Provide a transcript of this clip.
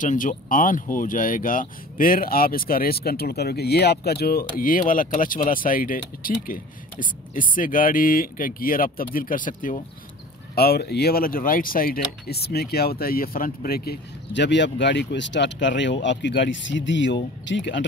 जो ऑन हो जाएगा, फिर आप इसका रेस कंट्रोल करोगे। ये आपका जो ये वाला क्लच वाला साइड है, ठीक है, इससे गाड़ी का गियर आप तब्दील कर सकते हो। और ये वाला जो राइट साइड है, इसमें क्या होता है, ये फ्रंट ब्रेक है। जब भी आप गाड़ी को स्टार्ट कर रहे हो, आपकी गाड़ी सीधी हो, ठीक है।